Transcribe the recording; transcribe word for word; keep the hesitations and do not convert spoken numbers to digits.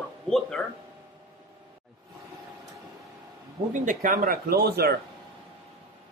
Water. Moving the camera closer.